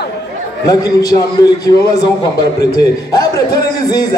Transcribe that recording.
Nta kintu cya mbere kibabaza nko kwambara bretelle. Aya bretelle ni nziza.